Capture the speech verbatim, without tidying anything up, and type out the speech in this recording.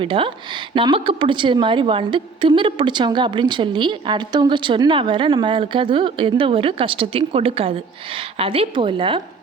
விட நமக்கு பிடிச்சது மாதிரி வாழ்ந்து திமிரு பிடிச்சவங்க அப்படின்னு சொல்லி அடுத்தவங்க சொன்னால் வேற நம்மளுக்கு அது எந்த ஒரு கஷ்டத்தையும் கொடுக்காது. அதே போல்.